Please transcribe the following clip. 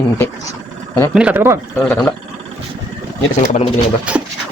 Hindi. Ano? Mini cutter ko to. Ano ka tanda? Ini kasi makabalo mo gini ba?